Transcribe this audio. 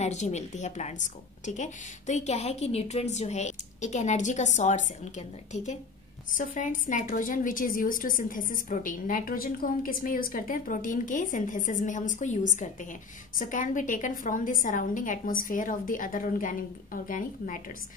Energy मिलती है plants को, ठीक है। तो ये क्या है कि न्यूट्रिएंट्स जो है एक एनर्जी का सोर्स है उनके अंदर, ठीक है। So friends, nitrogen which is use to synthesis protein. Nitrogen को हम किस में यूज करते हैं? प्रोटीन के सिंथेसिस में हम उसको यूज करते हैं। So can be taken from the surrounding atmosphere of the other organic matters.